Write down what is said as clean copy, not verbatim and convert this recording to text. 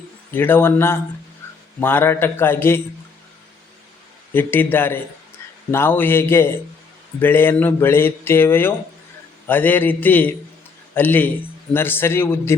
ಗಿಡವನ್ನ ಮಾರಾಟಕ್ಕಾಗಿ ಇಟ್ಟಿದ್ದಾರೆ. ನಾವು ಹೇಗೆ ಬೆಳೆಯನ್ನು ಬೆಳೆಯುತ್ತೇವೆಯೋ ಅದೇ ರೀತಿ ಅಲ್ಲಿ ನರ್ಸರಿ.